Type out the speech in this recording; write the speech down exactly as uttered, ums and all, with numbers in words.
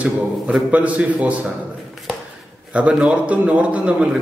പോകും. Repulsive force ആണത്. അപ്പൊ നോർത്തും നോർത്തും തമ്മിൽ.